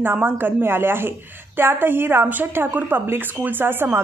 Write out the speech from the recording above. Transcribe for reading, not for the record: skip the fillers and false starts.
नामांकन मिळाले आहे. त्यातही रामशेठ ठाकूर पब्लिक स्कूलचा समावेश.